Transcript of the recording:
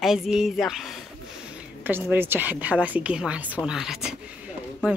عزيزة. Qa ijj n tebrit ǧa ḥedd ḥaḍa sigi مع الصونارات. المهم.